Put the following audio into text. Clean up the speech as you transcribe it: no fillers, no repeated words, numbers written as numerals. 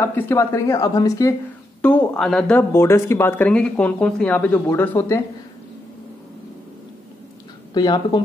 अब किसकी बात करेंगे, अब हम इसके to another borders की बात करेंगे कि कौन कौन से यहाँ पे जो बॉर्डर्स होते हैं। तो यहाँ पे कौन